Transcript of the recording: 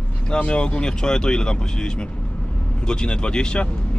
No a my ogólnie wczoraj to ile tam posiedzieliśmy? Godzinę 20?